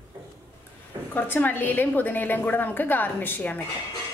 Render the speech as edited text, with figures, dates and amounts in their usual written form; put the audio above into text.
കുറച്ച് മല്ലിയിലയും പുതിനയിലയും കൂടെ നമുക്ക് ഗാർണിഷ് ചെയ്യാൻ വെക്കാം.